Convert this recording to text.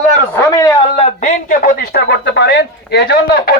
আল্লাহর জমিনে আল্লাহর দ্বীনকে প্রতিষ্ঠা করতে পারেন। এজন্য।